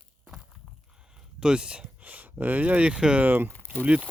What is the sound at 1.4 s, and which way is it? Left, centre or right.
Speech, right.